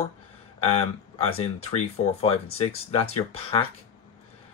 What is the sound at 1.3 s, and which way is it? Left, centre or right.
Speech, left.